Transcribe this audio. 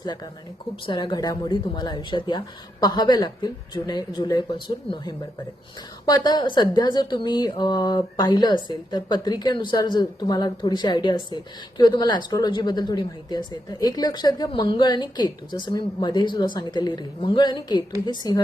असल्या कारणाने खूप साऱ्या घडामोडी तुम्हाला आयुष्यात या पाहाव्या लागतील जुलैपासून नोव्हेंबरपर्यंत. मग आता सध्या जर तुम्ही पाहिलं असेल तर पत्रिकेनुसार जर तुम्हाला थोडीशी आयडिया असेल किंवा तुम्हाला ॲस्ट्रॉलॉजीबद्दल थोडी माहिती असेल तर एक लक्षात घ्या, मंगळ आणि केतू, जसं मी मध्ये सुद्धा सांगितलेली रील, मंगळ आणि केतू हे सिंह.